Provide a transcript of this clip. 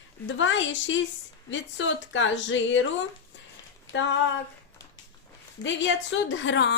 2,6% жиру. Так, 900 грам.